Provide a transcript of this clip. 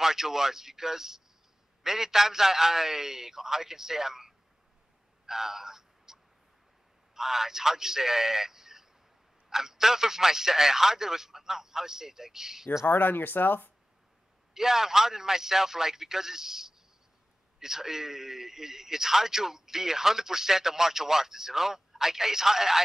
Martial arts, because many times I how I can say I'm it's hard to say. I'm tough with myself, harder with no, how to say it, like You're hard on yourself? Yeah, I'm hard on myself, like, because it's hard to be 100% a martial artist, you know.